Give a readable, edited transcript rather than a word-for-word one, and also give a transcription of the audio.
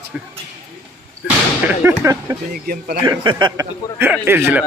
Binigyan pa ng Ayun sila.